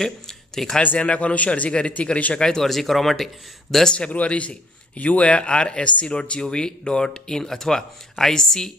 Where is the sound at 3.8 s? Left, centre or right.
Centre.